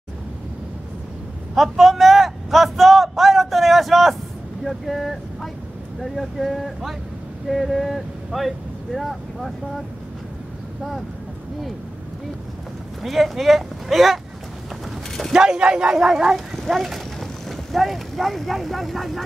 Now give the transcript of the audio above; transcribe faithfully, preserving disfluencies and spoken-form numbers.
はっぽんめ滑走パイロットお願いします。右奥、はい、左奥、はい、テール、はい、デラ回します。さん、に、いち。右右右、左左左左左左左左左左左左。